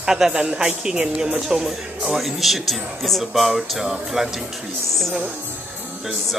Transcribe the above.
Other than hiking and nyama choma? Our initiative is about planting trees. Because